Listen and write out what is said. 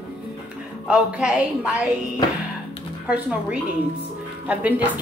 Okay, my personal readings have been discontinued.